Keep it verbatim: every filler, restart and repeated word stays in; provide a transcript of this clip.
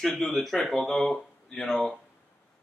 Should do the trick, although, you know,